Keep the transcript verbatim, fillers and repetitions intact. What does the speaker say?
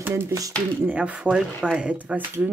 Einen bestimmten Erfolg bei etwas wünscht.